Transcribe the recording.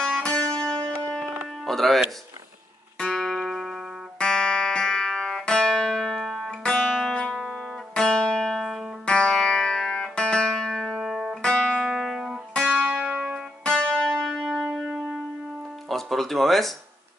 Otra vez. Vamos por última vez.